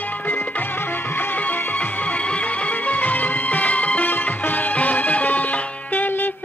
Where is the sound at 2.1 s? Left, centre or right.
Left.